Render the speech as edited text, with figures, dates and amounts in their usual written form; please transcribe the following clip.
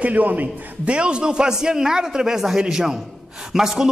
Aquele homem. Deus não fazia nada através da religião. Mas quando